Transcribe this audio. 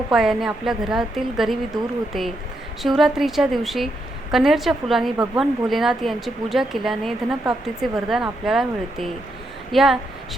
उपायाने आपल्या घरातील गरिबी दूर होते. शिवरात्रीच्या दिवशी कण्हेरच्या फुलांनी भगवान भोलेनाथ यांची पूजा केल्याने धनप्राप्तीचे वरदान आपल्याला मिळते. या.